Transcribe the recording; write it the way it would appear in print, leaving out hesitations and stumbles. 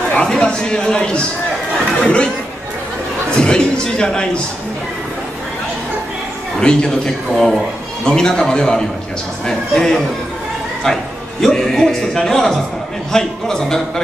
選手じゃないし。古い。選手じゃないし。古いけど結構飲み仲間ではあるような気がしますね。はい。よくコーチとじゃれ合ってますからね。はい。野原さん、誰